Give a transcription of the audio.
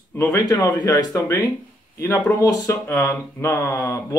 R$ 99 também. E na promoção, na